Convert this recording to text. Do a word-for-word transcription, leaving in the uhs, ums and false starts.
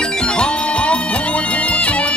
หอมหวนชวน